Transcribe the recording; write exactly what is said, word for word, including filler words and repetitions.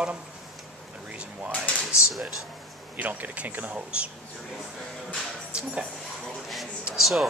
The reason why is so that you don't get a kink in the hose. Okay, so.